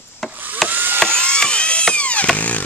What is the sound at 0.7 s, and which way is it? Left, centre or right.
Mechanisms, right.